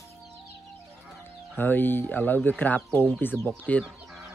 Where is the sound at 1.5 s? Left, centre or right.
Left.